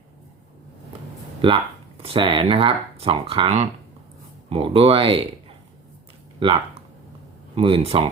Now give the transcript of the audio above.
หลักแสนนะครับ2ครั้ง บวกด้วย หลัก หมื่น2